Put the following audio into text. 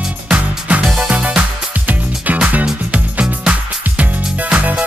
(no speech)